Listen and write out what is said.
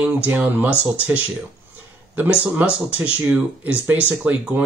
Down muscle tissue. The muscle tissue is basically going